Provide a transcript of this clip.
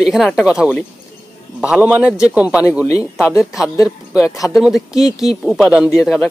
এখানে একটা কথা বলি, ভালো মানের যে কোম্পানিগুলি তাদের খাদ্যের মধ্যে কি কি উপাদান দিয়ে তারা